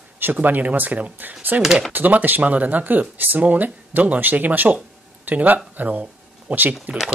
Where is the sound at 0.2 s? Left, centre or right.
Right.